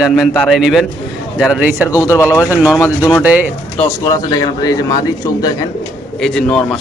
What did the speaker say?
জানবেন তারাই নেবেন। যারা রেসার কবুতর ভালোবাসেন, নর্মালি দুটোটাই টস করা আছে। দেখেন আপনারা, এই যে মাদি চোখ দেখেন, এই যে নর।